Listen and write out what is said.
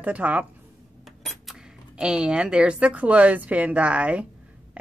At the top. And there's the clothespin die.